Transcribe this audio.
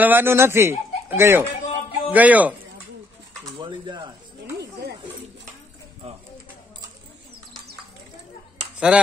નથી. ગયો ગયો. સરસ.